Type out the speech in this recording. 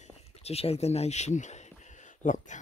To show the nation lockdown.